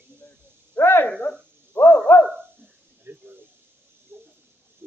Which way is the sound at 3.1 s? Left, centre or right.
Right.